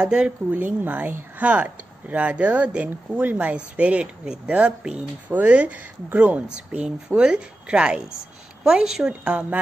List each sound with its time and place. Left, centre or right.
0.0 s speech: centre